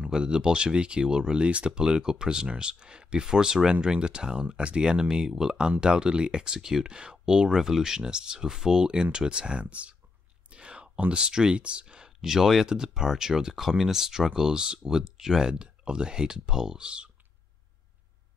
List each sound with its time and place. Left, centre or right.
0.0 s speech: right
10.5 s a sound: right
11.1 s speech: right
15.6 s speech: right